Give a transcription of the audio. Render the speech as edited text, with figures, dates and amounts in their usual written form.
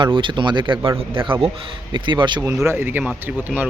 রয়েছে, তোমাদেরকে একবার দেখাবো। দেখতেই পারছো বন্ধুরা, এদিকে মাতৃ প্রতিমা।